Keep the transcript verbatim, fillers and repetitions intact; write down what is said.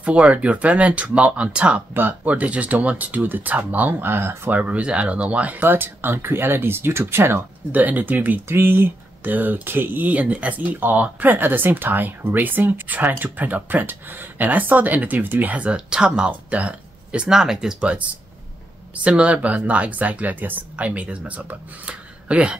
For your filament to mount on top, but or they just don't want to do the top mount uh, for whatever reason, I don't know why. But on Creality's YouTube channel, the Ender three V three, the K E, and the S E all print at the same time, racing, trying to print a print. And I saw the Ender three V three has a top mount that is not like this, but it's similar, but not exactly like this. I made this myself, but okay.